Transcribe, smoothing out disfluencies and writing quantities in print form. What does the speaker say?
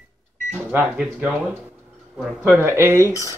So that gets going. We're gonna put our eggs.